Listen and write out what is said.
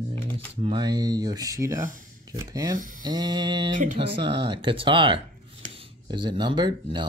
Maya Yoshida, Japan, and Qatar. Hassan, Qatar. Is it numbered? No.